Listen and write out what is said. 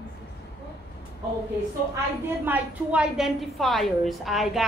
Okay, so I did my two identifiers. I got